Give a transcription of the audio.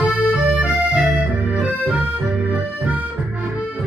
(no speech)